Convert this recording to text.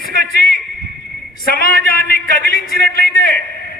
తీసుకొచ్చి సమాజాన్ని కదిలించినట్లయితే.